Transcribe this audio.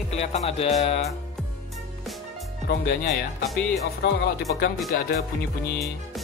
Kelihatan ada rongganya ya, tapi overall kalau dipegang tidak ada bunyi-bunyi.